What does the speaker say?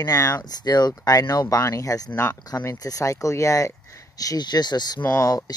Out still, I know Bonnie has not come into cycle yet. She's just a small,